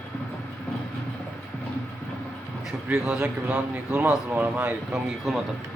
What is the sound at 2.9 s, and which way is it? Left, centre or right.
Speech, centre.